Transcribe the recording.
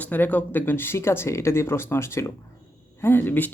প্রশ্নের একক দেখবেন শিক আছে, এটা দিয়ে প্রশ্ন আসছিল। হ্যাঁ, যে বৃষ্টি।